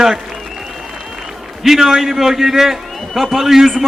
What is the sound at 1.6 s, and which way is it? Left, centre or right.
A man's voice, centre.